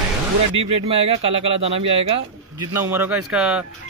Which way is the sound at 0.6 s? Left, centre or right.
Centre.